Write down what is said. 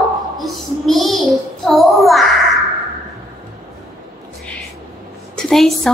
It's me, Tora. Today's